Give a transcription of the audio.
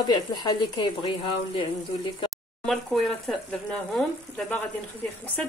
طبيعة الحال اللي كيبغيها واللي عنده اللي هما الكويرات درناهم. دابا غادي نخليه 5.